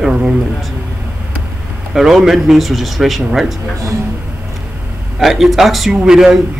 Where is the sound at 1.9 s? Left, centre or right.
Centre.